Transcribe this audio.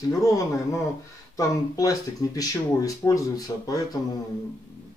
Дистиллированная, но там пластик не пищевой используется, поэтому